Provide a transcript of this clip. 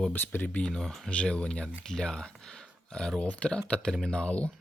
Безперебійного живлення для роутера та терміналу.